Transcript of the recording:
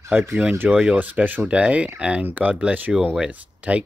Hope you enjoy your special day and God bless you always. Take